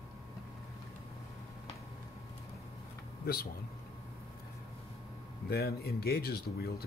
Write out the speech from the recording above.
This one then engages the wheel to